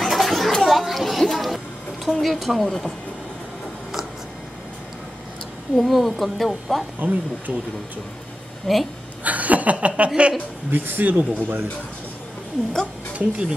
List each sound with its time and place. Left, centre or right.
0.0 s children playing: centre
0.6 s a sound: centre
2.0 s speech: centre
5.8 s speech: centre
7.0 s speech: right
8.7 s speech: centre
9.2 s speech: right
10.7 s speech: right
13.2 s speech: right